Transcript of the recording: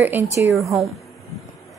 Into your home.